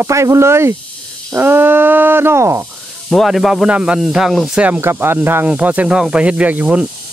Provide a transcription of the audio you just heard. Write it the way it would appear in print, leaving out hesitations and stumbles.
ໄປພຸ້ນເລີຍ. ເນາະ ເມື່ອວານນີ້ບ່າວບຸນນຳ ອັນທາງລຸງແຊມກັບອັນທາງພໍ່ແສງທອງໄປເຮັດວຽກຢູ່ພຸ້ນ.